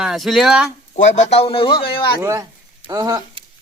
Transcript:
શું લેવા? કોઈ બતાવું નહીં હો. ઓવે. અહં.